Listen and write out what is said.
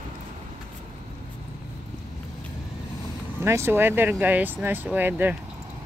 Nice weather, guys. Nice weather.